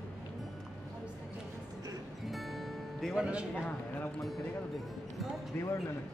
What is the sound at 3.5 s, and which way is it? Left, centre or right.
Speech, centre.